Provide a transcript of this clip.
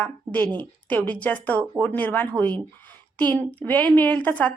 देणे, तेवढीच जास्त ओढ निर्माण होईल. 3. वेळ मिळेल तसा.